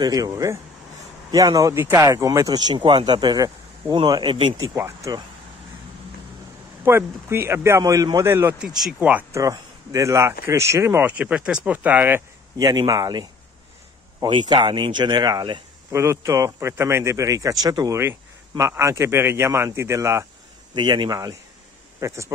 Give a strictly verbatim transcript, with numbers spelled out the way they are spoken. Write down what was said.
Posteriore, piano di carico un metro e cinquanta per uno e ventiquattro. Poi qui abbiamo il modello T C quattro della Cresci Rimorchi per trasportare gli animali o i cani in generale, prodotto prettamente per i cacciatori ma anche per gli amanti della, degli animali, per trasportare.